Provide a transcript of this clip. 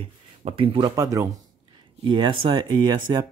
Uma pintura padrão. E essa é a